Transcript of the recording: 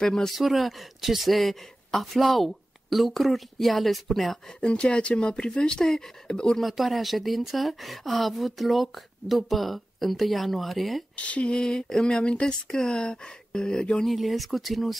Pe măsură ce se aflau lucruri, ea le spunea. În ceea ce mă privește, următoarea ședință a avut loc după 1 ianuarie și îmi amintesc că Ion Iliescu ținuse